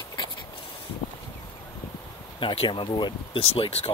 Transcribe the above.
Now I can't remember what this lake's called.